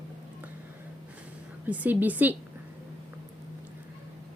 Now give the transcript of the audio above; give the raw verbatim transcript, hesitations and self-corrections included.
ಬಿಸಿ ಬಿಸಿ.